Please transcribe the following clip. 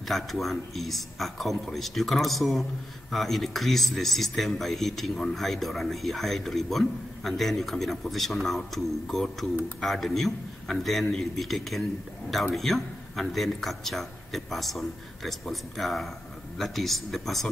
That one is accomplished. You can also increase the system by hitting on hide or unhide ribbon, and then you can be in a position now to go to add new, and then you'll be taken down here and then capture the person response, that is the person.